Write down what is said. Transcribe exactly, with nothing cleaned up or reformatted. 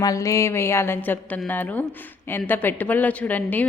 మళ్ళీ వేయాలని చెప్తున్నారు. ఎంత పెట్టుబడిలో చూడండి.